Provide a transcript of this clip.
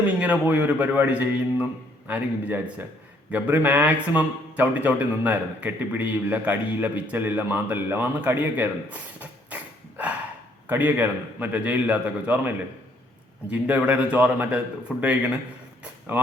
ഇങ്ങനെ പോയി ഒരു പരിപാടി ചെയ്യുന്നു ആരെങ്കിലും വിചാരിച്ച? ഗബ്രി മാക്സിമം ചവിട്ടി ചവിട്ടി നിന്നായിരുന്നു. കെട്ടിപ്പിടിയില്ല, കടിയില്ല, പിച്ചലില്ല, മാന്തലില്ല. അന്ന് കടിയൊക്കെ ആയിരുന്നു മറ്റേ ജയിലില്ലാത്തൊക്കെ ചോർമ്മയില്ലേ? ജിൻഡോ ഇവിടെ ഇരുന്ന് ചോറ് മറ്റേ ഫുഡ് കഴിക്കണ്.